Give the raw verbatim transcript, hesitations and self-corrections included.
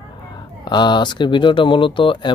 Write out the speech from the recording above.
আজকের ভিডিওটা মূলত।